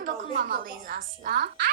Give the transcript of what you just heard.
Dokunmamalıyız asla.